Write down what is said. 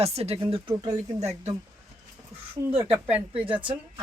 এটা কিন্তু টোটালি কিন্তু একদম খুব সুন্দর একটা প্যান্ট পেয়ে যাচ্ছেন।